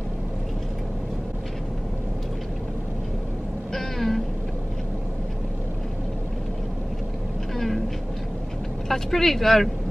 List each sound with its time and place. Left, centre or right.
3.7 s a sound: centre
7.5 s vehicle: centre
8.8 s speech: centre